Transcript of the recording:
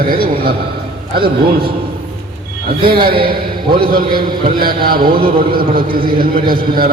అనేది ఉండాలి. అది రూల్స్. అంతేగాని పోలీసు వాళ్ళకి ఏం పని లేక రోజు రోడ్డు మీద పడి వచ్చేసి హెల్మెట్ వేసుకున్నారా?